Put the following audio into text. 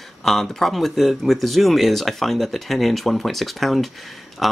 The problem with the zoom is I find that the 10-inch 1.6 pound